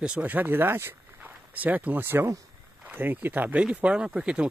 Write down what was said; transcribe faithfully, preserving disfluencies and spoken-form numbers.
Pessoa já de idade, certo? Um ancião tem que estar bem de forma, porque tem um